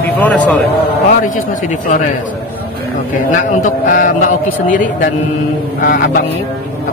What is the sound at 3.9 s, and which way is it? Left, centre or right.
Speech, left.